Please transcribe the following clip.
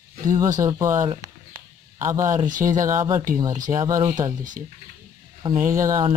2 বছর পর আবার সেই জায়গা আবার টিউমার হয়েছে, আবার উতাল দিছে। মানে এই জায়গা।